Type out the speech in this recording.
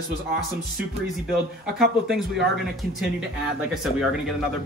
This was awesome, super easy build. A couple of things we are going to continue to add. Like I said, we are going to get another